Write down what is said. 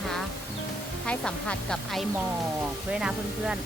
นะคะ ให้สัมผัสกับไอหมอกด้วยนะเพื่อนๆ